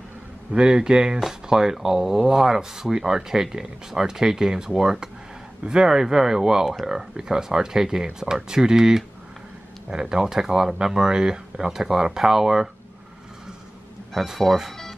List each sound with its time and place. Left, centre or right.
0.5 s speech: centre
14.1 s speech: centre
14.4 s speech: centre